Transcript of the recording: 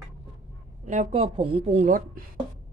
แล้วก็ผงปรุงรส